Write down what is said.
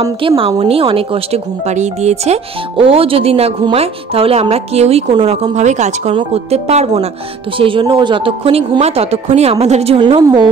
আমকে মামনি অনেক কষ্টে ঘুম পাড়িয়ে দিয়েছে। ও যদি না ঘুমায় তাহলে আমরা কেউই কোনো রকমভাবে কাজকর্ম করতে পারবো না। তো সেই জন্য ও যতক্ষণই ঘুমায় ততক্ষণই আমাদের জন্য।